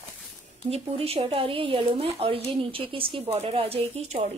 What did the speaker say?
ये पूरी शर्ट आ रही है येलो में और ये नीचे की इसकी बॉर्डर आ जाएगी चौड़ी।